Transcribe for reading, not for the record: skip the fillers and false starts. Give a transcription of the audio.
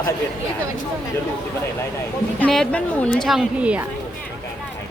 เดี๋ยวลูกสิมาได้รายได้ เน็ตมันหมุนช่องพี่อะ ในการขาย